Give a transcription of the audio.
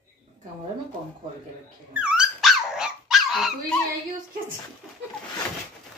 कमरे में कौन खोल के रखेगा? फोटो ही नहीं आएगी उसके।